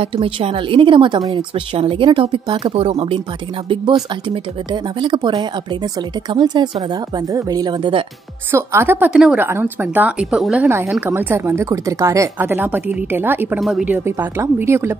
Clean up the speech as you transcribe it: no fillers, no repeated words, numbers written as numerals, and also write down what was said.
Back to my channel. இன்னைக்கு நம்ம Tamil express சேனலுக்கு என்ன டாபிக் பார்க்க போறோம் அப்படின்னு பாத்தீங்கன்னா, Bigg Boss ultimate விட்டு நான் விலக போறேன் அப்படின்னு சொல்லிட்டு கமல் சார் சொன்னதா வந்து வெளியில வந்தது. சோ அதை பத்தின ஒரு அனௌன்ஸ்மெண்ட் தான் இப்ப உலகநாயகன் கமல் சார் வந்து கொடுத்திருக்காரு. அதெல்லாம் பத்தி டீடைலா இப்ப நம்ம வீடியோ போய் பார்க்கலாம். வீடியோக்குள்ள